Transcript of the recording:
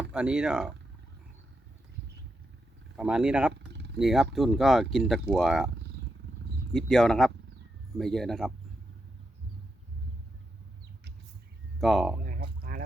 อันนี้ก็ ประมาณนี้นะครับ นี่ครับทุ่นก็กินตะกั่ว นิดเดียวนะครับ ไม่เยอะนะครับ ก็ นะครับมาแล้ว